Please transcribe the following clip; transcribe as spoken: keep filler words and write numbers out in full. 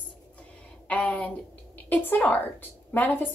And it's an art. Manifestation.